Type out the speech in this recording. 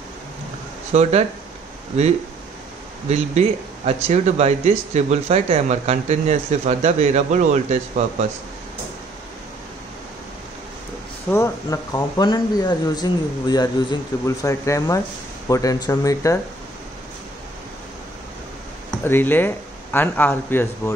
So that we will be achieved by this 555 timer continuously for the variable voltage purpose. So the component we are using 555 timer, potentiometer, relay and RPS board.